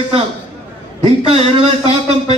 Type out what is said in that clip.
ఇంకా 20%